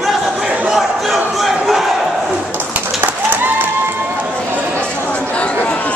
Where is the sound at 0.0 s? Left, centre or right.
Centre.